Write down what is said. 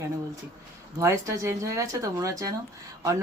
কেন বলছি, ভয়েসটা চেঞ্জ হয়ে গেছে তো মনে হচ্ছে যেন অন্য।